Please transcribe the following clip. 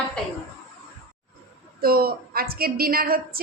তো আজকের ডিনার হচ্ছে।